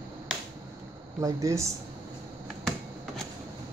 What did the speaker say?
Like this.